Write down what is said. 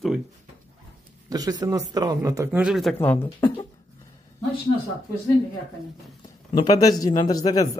Стой. Да что оно странно так. Неужели так надо? Значить, назад, вези, ніяка не. Ну подожди, надо же завязать.